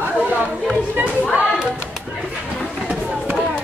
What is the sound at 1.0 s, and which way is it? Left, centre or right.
Speech, right.